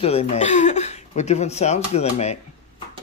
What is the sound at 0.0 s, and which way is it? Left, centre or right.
Speech, centre.